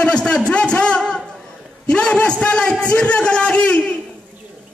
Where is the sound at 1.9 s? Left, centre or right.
Left.